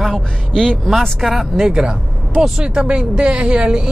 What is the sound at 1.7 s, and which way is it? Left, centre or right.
A woman's voice, centre.